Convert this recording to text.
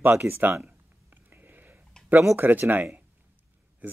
पाकिस्तान। प्रमुख रचनाएं।